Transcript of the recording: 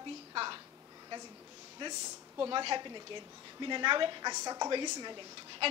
Ah, yazi, this will not happen again. Mina nawe asisaqhubekisi ngale nto. And.